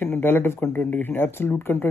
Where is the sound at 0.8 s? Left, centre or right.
Left.